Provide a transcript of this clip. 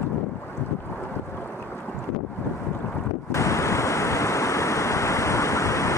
(no speech)